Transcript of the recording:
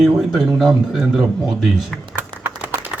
હોય તો એનું નામ નરેન્દ્ર મોદી છે.